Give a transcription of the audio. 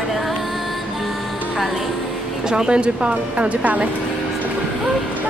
Jardin du Palais. Jardin du Palais.